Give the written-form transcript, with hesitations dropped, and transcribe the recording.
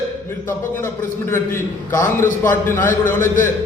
మీరు తప్పకుండా press meet పెట్టి కాంగ్రెస్ పార్టీ నాయకుడు ఎవరైతే